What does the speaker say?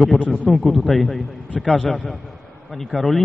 Poczęstunku tutaj przekażę pani Karolinie.